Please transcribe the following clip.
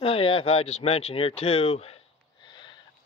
Oh yeah, I thought I'd just mention here too.